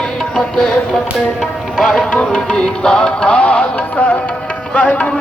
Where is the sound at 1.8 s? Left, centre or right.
Centre.